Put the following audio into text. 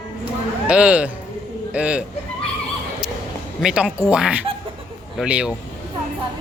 เออ เออ ไม่ต้องกลัว เร็วๆ